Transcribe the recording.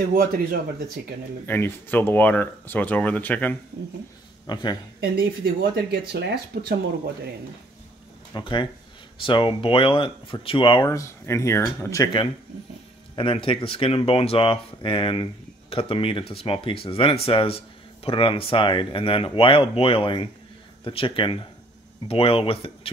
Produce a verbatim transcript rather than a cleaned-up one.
The water is over the chicken a little bit. And you fill the water so it's over the chicken? Mm-hmm. Okay. And if the water gets less, put some more water in. Okay. So boil it for two hours in here, a chicken, and then take the skin and bones off and cut the meat into small pieces. Then it says put it on the side, and then while boiling the chicken, boil with two.